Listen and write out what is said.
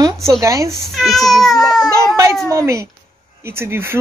So guys, it will be vlog. Don't bite mommy. It will be vlog.